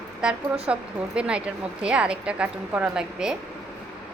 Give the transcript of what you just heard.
তারপরও সব ধরবে না এটার মধ্যে, আরেকটা কার্টুন করা লাগবে।